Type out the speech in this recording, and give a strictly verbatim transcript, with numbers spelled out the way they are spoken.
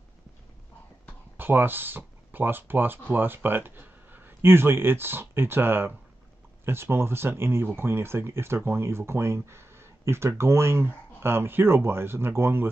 Plus, plus, plus, plus, but usually it's it's uh it's Maleficent and Evil Queen if they if they're going Evil Queen. If they're going um, hero wise and they're going with